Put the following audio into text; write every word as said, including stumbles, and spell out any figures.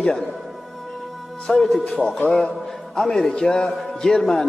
Sovet Ittifoqi, Amerika, Germaniya.